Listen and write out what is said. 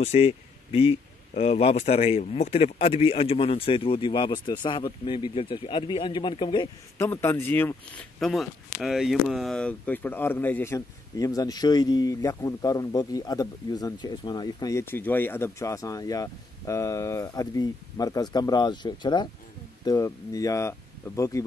سے بھی وابستہ رہے۔ مختلف ادبی انجمنن سۭتۍ روٗد یہِ وابستہٕ، صحافت میں بھی دلچسپی۔ ادبی انجمن کم گٔے؟ تِم تنظیٖم، تِم یِم کٲشِر پٲٹھۍ آرگنایزیشن، یِم زن شٲعری، لیکھُن کرُن، باقٕے ادب یُس زن چھِ أسۍ وَنان، یِتھ کٔنۍ ییٚتہِ چھُ جویہِ ادب چھُ آسان یا ادبی مرکز کمراز چھُ، چھُنہ؟ تہٕ یا باقٕے۔